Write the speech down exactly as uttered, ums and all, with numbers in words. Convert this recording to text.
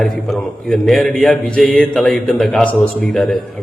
Clarify பண்ணணும். இதை நேரடியாக விஜயே தலையிட்டு இந்த காசை வசூலிக்கிறாரு.